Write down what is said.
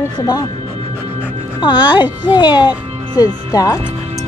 Where's the ball? I see it, said Stuck.